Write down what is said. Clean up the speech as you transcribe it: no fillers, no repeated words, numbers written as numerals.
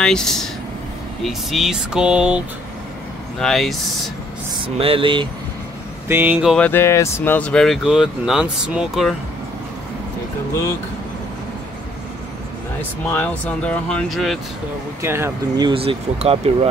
Nice. AC is cold. Nice smelly thing over there. Smells very good. Non-smoker. Take a look. Nice miles under 100. We can't have the music for copyright.